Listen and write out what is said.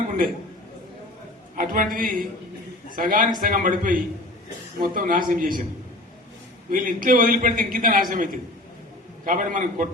ఉండే అటువంటిది సగానికి సగం పడిపోయి మొత్తం నాశనం చేసింది. వీళ్ళు ఇట్లే వదిలిపెడితే ఇంకింత నాశనం అవుతుంది. కాబట్టి మనం.